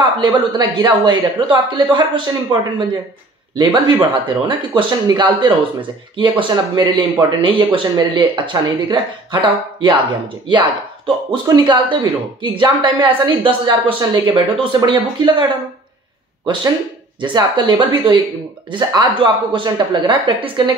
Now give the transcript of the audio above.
आप लेवल उतना गिरा हुआ ही रख रहे हो तो आपके लिए तो हर क्वेश्चन इंपॉर्टेंट बन जाए। लेवल भी बढ़ाते रहो ना कि क्वेश्चन निकालते रहो उसमें से कि ये क्वेश्चन अब मेरे लिए इंपॉर्टेंट नहीं, ये क्वेश्चन मेरे लिए अच्छा नहीं दिख रहा है, हटाओ, ये आ गया मुझे, ये आ गया, तो उसको निकालते भी रहो कि एग्जाम टाइम में ऐसा नहीं 10,000 क्वेश्चन लेके बैठो, तो उससे बढ़िया बुक ही लगा डालो। क्वेश्चन जैसे आपका लेवल भी तो एक, जैसे आज जो आपको क्वेश्चन टफ लग रहा है प्रैक्टिस करने।